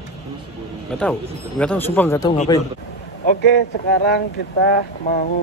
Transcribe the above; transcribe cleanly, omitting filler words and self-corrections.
Nggak tahu, sumpah nggak tahu ngapain. Oke, sekarang kita mau.